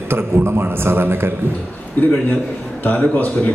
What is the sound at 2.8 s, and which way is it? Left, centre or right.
Speech, left.